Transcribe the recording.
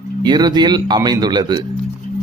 இறுதியில் அமைந்துள்ளது.